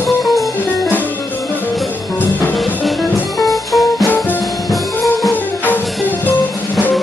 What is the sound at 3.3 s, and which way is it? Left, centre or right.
Music, centre.